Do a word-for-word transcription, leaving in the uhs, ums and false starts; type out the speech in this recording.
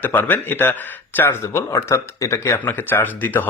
পারবেন। এটা চার্জেবল, অর্থাৎ এটাকে আপনাকে চার্জ দিতে হবে।